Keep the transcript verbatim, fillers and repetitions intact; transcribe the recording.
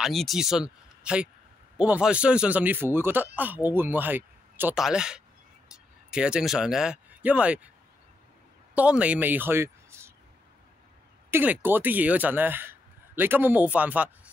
難以置信，係冇辦法去相信，甚至乎會覺得啊，我會唔會係作大咧？其實正常嘅，因為當你未去經歷過啲嘢嗰陣咧，你根本冇辦法。